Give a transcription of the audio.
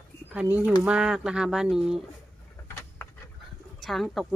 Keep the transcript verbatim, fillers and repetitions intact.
พันนี้หิวมากนะคะ บ้านนี้ ช้างตก